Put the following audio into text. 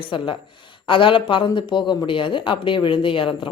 அதால் பறந்து போக முடியாது, அப்படியே விழுந்து இறந்துரும்.